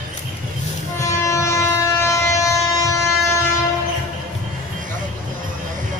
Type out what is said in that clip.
(no speech)